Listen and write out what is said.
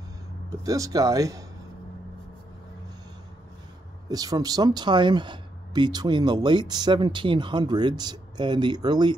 But this guy is from sometime between the late 1700s and the early